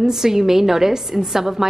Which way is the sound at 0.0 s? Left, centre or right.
Centre.